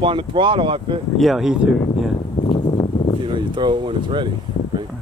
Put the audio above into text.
On the throttle, I fit. Yeah, he threw. Yeah. You know, you throw it when it's ready, right?